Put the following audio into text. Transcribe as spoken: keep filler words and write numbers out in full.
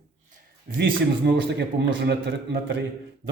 вісім знову ж таки помножене на три.